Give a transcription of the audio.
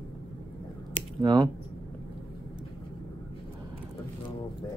No? A little bit.